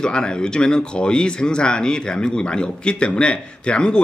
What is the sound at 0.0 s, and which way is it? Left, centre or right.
Speech, centre.